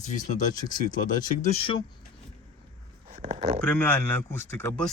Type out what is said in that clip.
Звісно, датчик світла, датчик дощу. Преміальна акустика.